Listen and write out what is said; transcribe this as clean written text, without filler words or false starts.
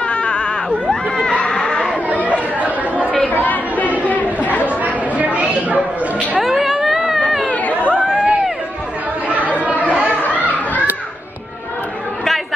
And we have it! Guys,